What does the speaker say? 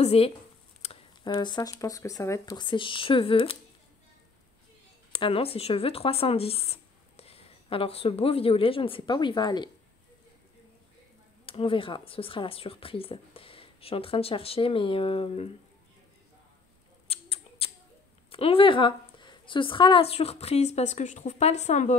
Ça, je pense que ça va être pour ses cheveux. Ah non, ses cheveux 310. Alors, ce beau violet, je ne sais pas où il va aller. On verra, ce sera la surprise. Je suis en train de chercher, mais on verra. Ce sera la surprise parce que je trouve pas le symbole.